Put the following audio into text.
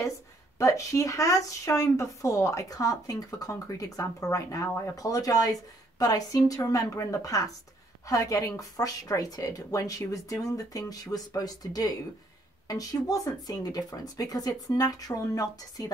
But she has shown before, I can't think of a concrete example right now, I apologize, but I seem to remember in the past her getting frustrated when she was doing the things she was supposed to do and she wasn't seeing a difference, because it's natural not to see.